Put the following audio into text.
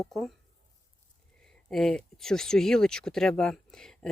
Цю всю гілочку треба.